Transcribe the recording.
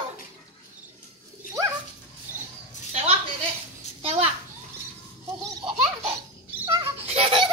Tewak, Dede. Tewak.